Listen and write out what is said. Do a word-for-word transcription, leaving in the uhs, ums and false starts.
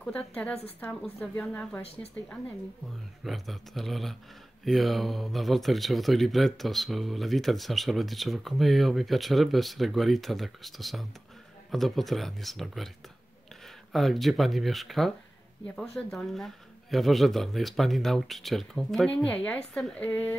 Akurat teraz zostałam uzdrowiona właśnie z tej anemii. Guardate, allora io una volta ho ricevuto il libretto sulla vita di San Charbel, dicevo come io mi piacerebbe essere guarita da questo santo, ma dopo tre anni sono guarita. A gdzie pani mieszka? Jaworze Dolne. Jaworze Dolne. Jest pani nauczycielką? tak? Nie, nie, nie. Ja jestem y,